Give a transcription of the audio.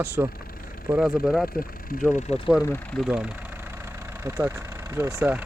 Що пора забирати бджолоплатформи додому. Отак вже все.